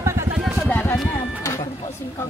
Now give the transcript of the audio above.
Katanya saudaranya kerupuk singkong.